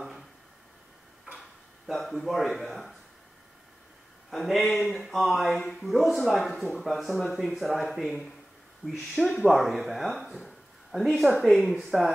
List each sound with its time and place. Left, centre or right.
2.0 s speech: centre
4.3 s speech: centre